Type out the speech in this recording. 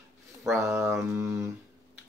From